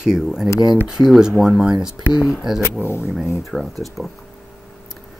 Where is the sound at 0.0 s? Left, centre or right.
Centre.